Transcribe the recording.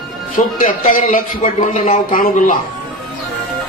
ಸುತ್ತ ಎತ್ತಾಗರ ಲಕ್ಷ ಕೊಟ್ಟು ಅಂದ್ರೆ ನಾವು ಕಾಣುದಿಲ್ಲ.